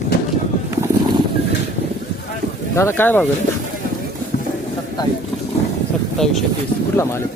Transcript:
दादा, काय भाव गेले? 2730. कुठला माल आहे?